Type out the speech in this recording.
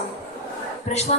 Прийшла.